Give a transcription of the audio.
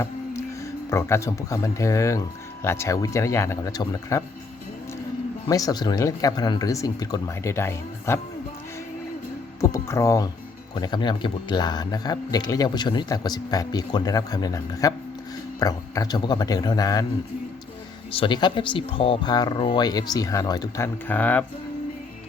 โปรดรับชมผู้ความบันเทิง และใช้วิจารณญาณในการรับชมนะครับ ไม่สนับสนุนให้เล่นการพนันหรือสิ่งผิดกฎหมายใดๆนะครับ ผู้ปกครองควรให้คำแนะนำแก่บุตรหลานนะครับ เด็กและเยาวชนอายุต่ำกว่า 18 ปีควรได้รับคำแนะนำนะครับ โปรดรับชมเพื่อความบันเทิงเท่านั้น สวัสดีครับ FC พอพารวย FC ฮานอยทุกท่านครับ